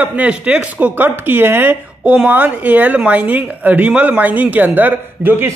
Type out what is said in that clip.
अपने स्टेक्स को कट किए हैं Oman AL mining Rimal mining के अंदर, जो कि।